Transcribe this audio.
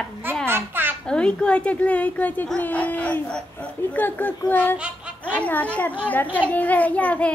ย่าเอ้ยกลัวจังเลยกลัวจังเลย เอ้ยกลัวกลัวกลัว อ่ะนอนกัดนอนกัดยายแพรย่าแพร